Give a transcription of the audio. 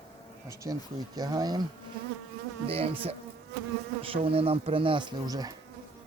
Вощинку відтягаємо. Дивимося, що вони нам принесли вже.